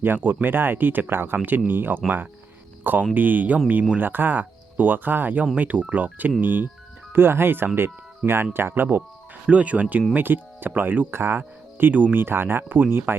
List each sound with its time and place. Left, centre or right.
0.0 s speech: right
8.2 s speech: centre
8.5 s speech: right
11.1 s speech: right